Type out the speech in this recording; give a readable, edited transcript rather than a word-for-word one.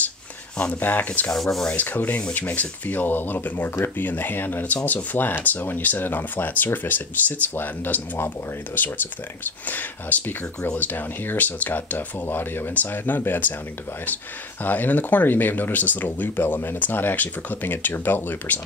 On the back, it's got a rubberized coating, which makes it feel a little bit more grippy in the hand, and it's also flat, so when you set it on a flat surface, it sits flat and doesn't wobble or any of those sorts of things. Speaker grill is down here, so it's got full audio inside. Not a bad sounding device. And in the corner, you may have noticed this little loop element. It's not actually for clipping it to your belt loop or something.